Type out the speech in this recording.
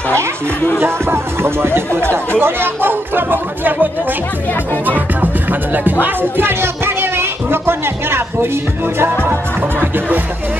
Ũrĩa kũhutia mũhutie mũtwe. Wahutia ũrĩa ũtarĩ we nĩũkũnengera mbũri.